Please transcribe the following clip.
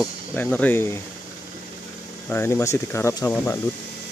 Linere. Nah, ini masih digarap sama Pak Dut.